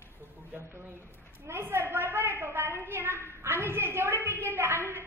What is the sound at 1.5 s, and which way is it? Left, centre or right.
A woman's voice, right.